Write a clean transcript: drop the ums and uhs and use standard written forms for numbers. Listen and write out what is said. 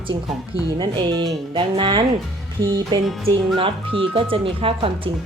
จริงของ P นั่นเอง ดังนั้น P เป็นจริง not P ก็จะมีค่าความจริง